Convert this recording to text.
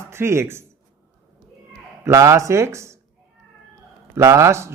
Three x plus x plus.